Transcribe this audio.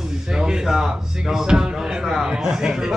Don't stop. Sickest sound ever. Don't stop.